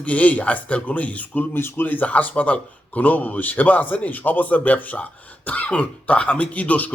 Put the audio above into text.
কি এই আজকাল কোনো স্কুল মিস্কুল, এই যে হাসপাতাল, কোনো সেবা আছে নি? সব হচ্ছে ব্যবসা। তা আমি কি দোষ?